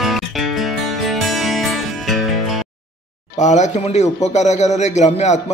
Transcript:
ପାରଳାଖେମୁଣ୍ଡି ଉପକାରାଗାରରେ ଗ୍ରାମ୍ୟ ଆତ୍ମ।